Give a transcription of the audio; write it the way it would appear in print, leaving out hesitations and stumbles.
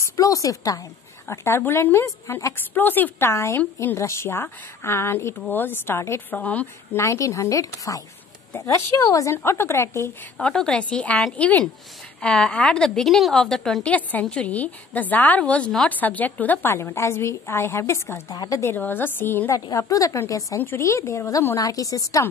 Explosive time. A turbulent means an explosive time in Russia, and it was started from 1905. Russia was an autocracy, and even at the beginning of the 20th century, the Tsar was not subject to the parliament. As I have discussed that there was a scene that up to the 20th century there was a monarchy system.